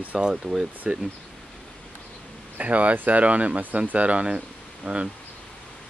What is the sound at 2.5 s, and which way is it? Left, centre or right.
Speech, right.